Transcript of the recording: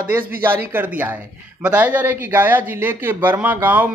आदेश भी जारी कर दिया है। बताया जा रहा है कि गया जिले के बर्मा गांव।